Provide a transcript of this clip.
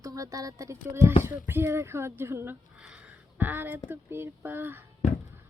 তোমরা তাড়াতাড়ি চলে আসো পেয়ারা খাওয়ার জন্য। আর এত পীরপা।